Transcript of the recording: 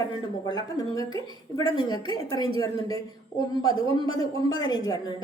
വരുന്നുണ്ട് മുകളിൽ. അപ്പം നിങ്ങൾക്ക് ഇവിടെ എത്ര ഇഞ്ച് വരുന്നുണ്ട്? 9, 9, 9.5 ഇഞ്ച് വരുന്നുണ്ട്.